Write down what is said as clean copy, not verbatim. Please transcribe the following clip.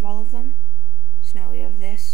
All of them. So now we have this.